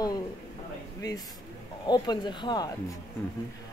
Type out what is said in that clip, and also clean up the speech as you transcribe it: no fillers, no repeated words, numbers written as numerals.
With open the heart.